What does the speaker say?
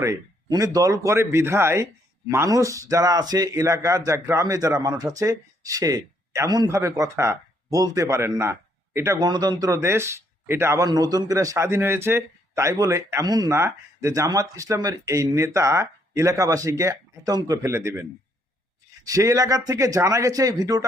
উনি দল করে বিধায় মানুষ যারা আছে এলাকার, যা গ্রামে যারা মানুষ আছে, সে এমনভাবে কথা বলতে পারেন না। এটা গণতন্ত্র দেশ, এটা আবার নতুন করে স্বাধীন হয়েছে, তাই বলে এমন না যে জামাত ইসলামের এই নেতা এলাকাবাসীকে আতঙ্ক ফেলে দেবেন। সেই এলাকার থেকে জানা গেছে এই ভিডিওটা।